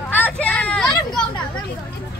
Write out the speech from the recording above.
Okay. Let him go now. Let him go.